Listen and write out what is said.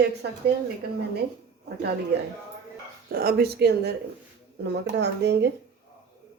देख सकते हैं, लेकिन मैंने आटा लिया है। तो अब इसके अंदर नमक डाल देंगे।